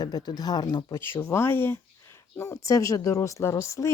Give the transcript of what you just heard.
Себе тут гарно почуває. Ну, це вже доросла рослина.